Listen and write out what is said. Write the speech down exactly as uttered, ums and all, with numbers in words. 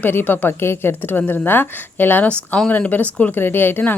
பெரிய பாப்பா கேக் எடுத்துகிட்டு வந்திருந்தா. எல்லாரும் அவங்க ரெண்டு பேரும் ஸ்கூலுக்கு ரெடி ஆகிட்டு நாங்கள்.